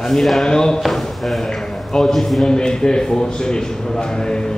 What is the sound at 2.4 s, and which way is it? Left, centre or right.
Speech, centre.